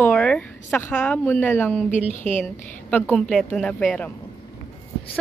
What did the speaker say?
Or, saka mo na lang bilhin pag kumpleto na pera mo.